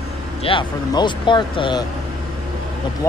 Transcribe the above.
Yeah, for the most part, the